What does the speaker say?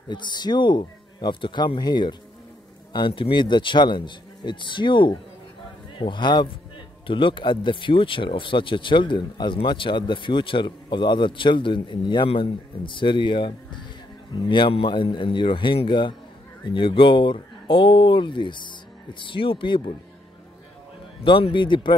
It's you who have to come here and to meet the challenge. It's you who have to look at the future of such a children as much as the future of the other children in Yemen, in Syria, in Myanmar, in Rohingya, in Uyghur, all this. It's you people. Don't be depressed.